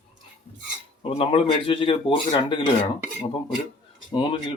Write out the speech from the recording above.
അപ്പം നമ്മൾ മേടിച്ച് വെച്ചിരിക്കുന്നത് പോർക്ക് 2 കിലോയാണ്. അപ്പം ഒരു 3 കിലോ.